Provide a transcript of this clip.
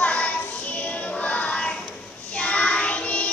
You are shining.